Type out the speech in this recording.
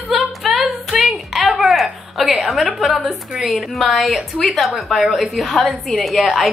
The best thing ever! Okay, I'm gonna put on the screen my tweet that went viral. If you haven't seen it yet, I